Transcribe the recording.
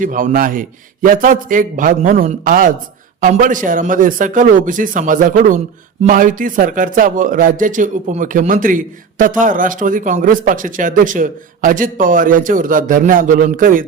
भावना आहे. याचाच एक भाग म्हणून आज अंबड शहरामध्ये सकल ओबीसी समाजाकडून महायुती सरकारचा व राज्याचे उपमुख्यमंत्री तथा राष्ट्रवादी काँग्रेस पक्षाचे अध्यक्ष अजित पवार यांच्या विरोधात धरणे आंदोलन करीत.